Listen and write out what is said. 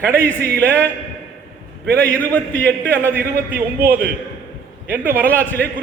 கடைசியில பிற 28 அல்லது 29 என்று வரலாற்றிலே.